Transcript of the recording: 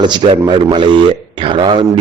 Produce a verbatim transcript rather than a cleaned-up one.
மலைச்சிட்டார் மாதிரி மலையே யாராலும்.